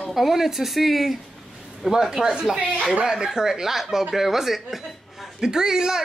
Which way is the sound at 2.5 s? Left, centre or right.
Right.